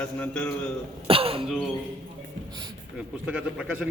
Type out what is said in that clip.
त्याचनंतर जो पुस्तकाचं प्रकाशन.